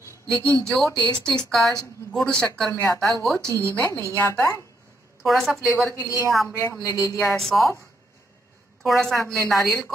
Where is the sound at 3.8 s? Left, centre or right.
Left.